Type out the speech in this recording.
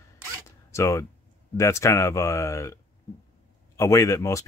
So that's kind of a way that most